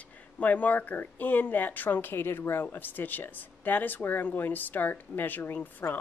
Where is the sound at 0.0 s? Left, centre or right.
Left.